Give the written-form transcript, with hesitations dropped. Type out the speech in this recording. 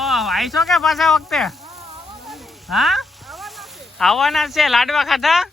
આવીશો કે પાછા વખતે? હા, આવવાના છે. લાડવા ખાધા?